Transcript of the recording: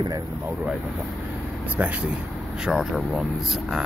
Even out on the motorway, but especially shorter runs.